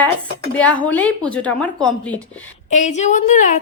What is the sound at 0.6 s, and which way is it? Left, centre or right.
A woman's voice, centre.